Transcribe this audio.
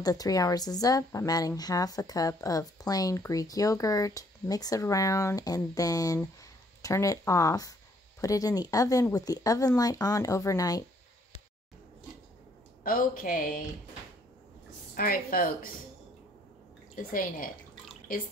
The 3 hours is up. I'm adding half a cup of plain Greek yogurt, mix it around, and then turn it off. Put it in the oven with the oven light on overnight. Okay. All right, folks. This ain't it. It's